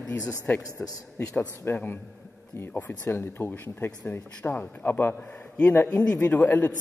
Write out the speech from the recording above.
Dieses Textes, nicht als wären die offiziellen liturgischen Texte nicht stark, aber jener individuelle